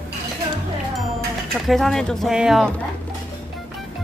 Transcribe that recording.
저 계산해주세요.